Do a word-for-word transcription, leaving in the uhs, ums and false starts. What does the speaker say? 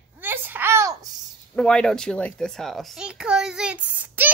This house. Why don't you like this house? Because it stinks.